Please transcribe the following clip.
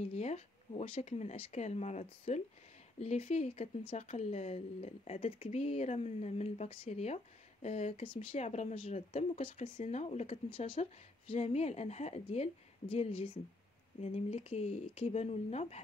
Miliaire هو شكل من اشكال مرض السل اللي فيه كتنتقل اعداد كبيرة من البكتيريا، كتمشي عبر مجرى الدم وكتقيس لنا ولا كتنتشر في جميع الانحاء ديال الجسم. يعني ملي كيبانوا لنا.